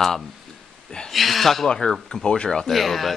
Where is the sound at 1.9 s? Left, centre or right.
Centre.